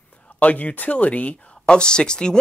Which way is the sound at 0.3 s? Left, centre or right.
Left.